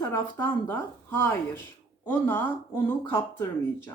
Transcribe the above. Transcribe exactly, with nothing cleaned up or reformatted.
Taraftan da hayır, ona onu kaptırmayacağım.